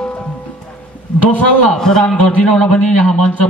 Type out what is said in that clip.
दोसल्ला प्रदान गरिदिन हुन पनि यहाँ मञ्च।